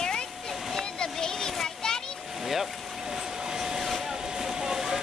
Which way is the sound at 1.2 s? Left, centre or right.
Centre.